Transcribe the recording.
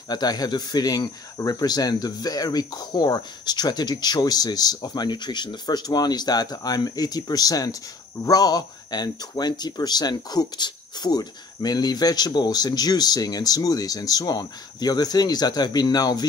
that I have the feeling represent the very core strategic choices of my nutrition. The first one is that I'm 80% raw and 20% cooked food, mainly vegetables and juicing and smoothies and so on. The other thing is that I've been now